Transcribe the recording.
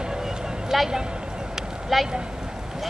Lie down. Lie down.